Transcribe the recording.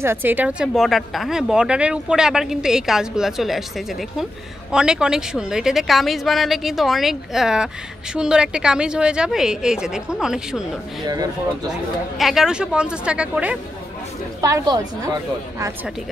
আচ্ছা, এটা হচ্ছে বর্ডারটা। হ্যাঁ, বর্ডারের উপরে আবার কিন্তু এই কাজগুলো চলে আসছে। যে দেখুন অনেক অনেক সুন্দর। এটাতে কামিজ বানালে কিন্তু অনেক সুন্দর একটা কামিজ হয়ে যাবে। এই যে দেখুন অনেক সুন্দর। 1150 টাকা করে পার গজ না? আচ্ছা ঠিক।